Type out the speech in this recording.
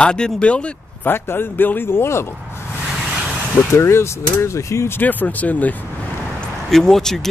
I didn't build it. In fact, I didn't build either one of them. But there is a huge difference in what you get.